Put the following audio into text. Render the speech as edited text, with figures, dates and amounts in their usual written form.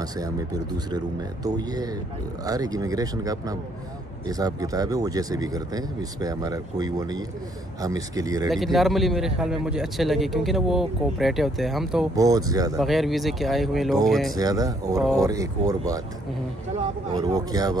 से हमें फिर दूसरे रूम में। तो ये हर एक इमिग्रेशन का अपना हिसाब किताब है, वो जैसे भी करते हैं, इस पर हमारा कोई वो नहीं है, हम इसके लिए रेडी। लेकिन नॉर्मली मेरे ख्याल में मुझे अच्छे लगे क्योंकि ना वो कोऑपरेटिव होते हैं, हम तो बहुत ज़्यादा बगैर वीज़े के आए हुए लोग बहुत हैं। ज़्यादा। और एक और बात, और वो क्या।